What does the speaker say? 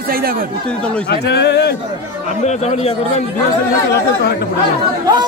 উত্তেজিত লইছে। আচ্ছা, আপনারা যখন ইয়া করবেন, তখন একটা ফটো।